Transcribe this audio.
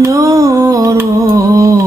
Nyoro.